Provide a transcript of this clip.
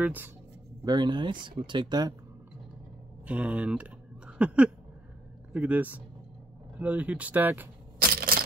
Very nice. We'll take that. And look at this. Another huge stack.